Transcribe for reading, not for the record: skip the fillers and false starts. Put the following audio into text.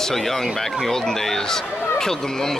So young back in the olden days, killed them almost.